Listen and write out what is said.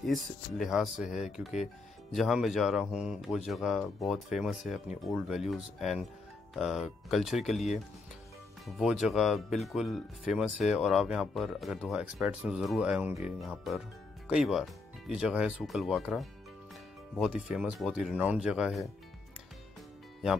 इस लिहाज से है क्योंकि जहाँ मैं जा रहा हूँ वो जगह बहुत फेमस है अपनी old values and culture के लिए। वो जगह बिल्कुल फेमस है और आप यहाँ पर अगर दोहा एक्सपर्ट्स में ज़रूर आए होंगे यहाँ पर कई बार। ये जगह है सूक अल वाकरा, बहुत ही फेमस, बहुत ही रिनाउंड जगह है। यहाँ।